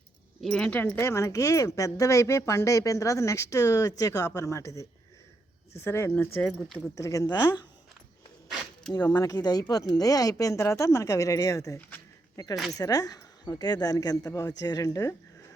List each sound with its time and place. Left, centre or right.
0.4 s speech: centre
0.9 s speech: left
5.7 s speech: left
6.9 s speech: left
8.9 s speech: left